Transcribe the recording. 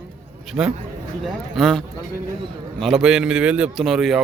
చిన్న 48,000 చెప్తున్నారు.